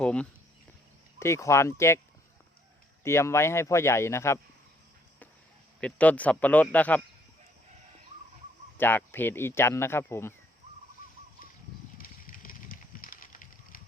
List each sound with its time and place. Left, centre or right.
0.0 s a sound: centre
1.2 s speech: centre
3.0 s speech: centre
5.8 s speech: centre
8.8 s speech: centre
11.9 s a sound: left